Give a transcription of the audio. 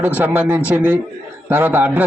సంబంధించింది, తర్వాత అడ్రస్.